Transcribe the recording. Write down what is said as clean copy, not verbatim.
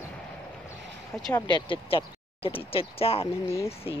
เขาชอบแดดจัดจัดจัดจัดจ้านอันนี้สี